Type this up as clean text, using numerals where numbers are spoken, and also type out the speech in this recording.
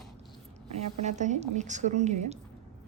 आणि आपण आता हे मिक्स करून घेऊया.